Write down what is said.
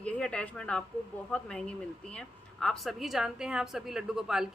यही अटैचमेंट आपको बहुत महंगी मिलती हैं। आप सभी जानते हैं, आप सभी लड्डू गोपाल।